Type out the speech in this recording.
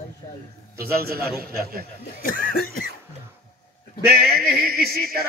तो जलजला रुक जाता है। बहन ही इसी तरह।